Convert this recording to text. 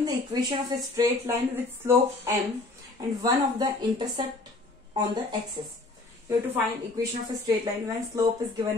The equation of a straight line with slope m and one of the intercept on the axis. You have to find equation of a straight line when slope is given.